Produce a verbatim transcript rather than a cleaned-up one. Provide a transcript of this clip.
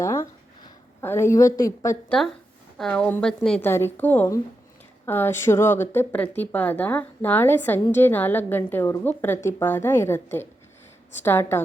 ಇವತ್ತು ಇಪ್ಪತ್ತ ಒಂಬತ್ತನೇ ತಾರೀಕು ಶುರು ಆಗುತ್ತೆ ಪ್ರತಿಪಾದ. ನಾಳೆ ಸಂಜೆ ನಾಲ್ಕು ಗಂಟೆವರೆಗೂ ಪ್ರತಿಪಾದ ಇರುತ್ತೆ, ಸ್ಟಾರ್ಟ್.